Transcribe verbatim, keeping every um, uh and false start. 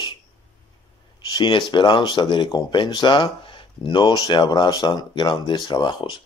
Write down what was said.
Sin esperanza de recompensa, no se abrazan grandes trabajos.